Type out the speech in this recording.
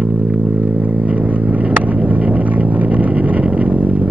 (no speech)